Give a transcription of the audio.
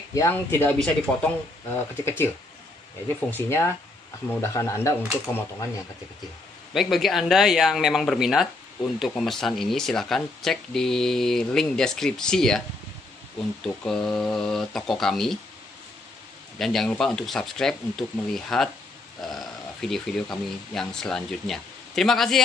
yang tidak bisa dipotong kecil-kecil. Jadi fungsinya akan memudahkan Anda untuk pemotongan yang kecil-kecil. Baik, bagi Anda yang memang berminat untuk memesan ini, silahkan cek di link deskripsi ya untuk ke toko kami. Dan jangan lupa untuk subscribe untuk melihat video-video kami yang selanjutnya. Terima kasih.